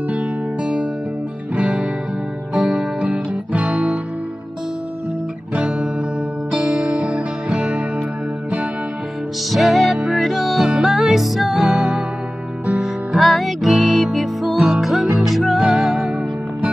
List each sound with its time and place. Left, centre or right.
1.5 s music: right
2.5 s music: centre
3.1 s music: right
5.5 s music: right
6.5 s music: centre
9.5 s music: centre